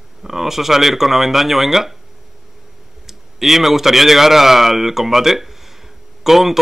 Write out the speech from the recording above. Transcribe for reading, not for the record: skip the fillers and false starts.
Vamos a salir con Avendaño, venga. Y me gustaría llegar al combate con